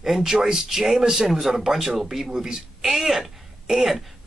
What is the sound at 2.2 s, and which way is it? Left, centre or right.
A man's voice, right.